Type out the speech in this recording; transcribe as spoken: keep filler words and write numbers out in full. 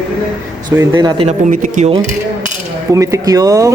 So hintayin natin na pumitik yung pumitik yung.